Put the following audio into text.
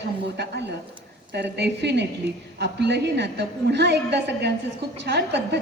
थांबवता आलं तर डेफिनेटली आपलंही नातं पुन्हा एकदा सगळ्यांचंच खूप छान पद्धती.